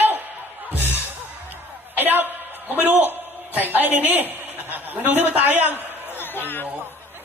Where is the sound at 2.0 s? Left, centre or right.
Right.